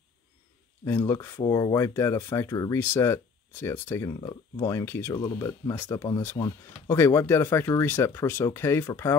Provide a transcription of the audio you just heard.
And look for wipe data factory reset. See, it's taking the volume keys are a little bit messed up on this one. Okay, wipe data factory reset, press OK for power.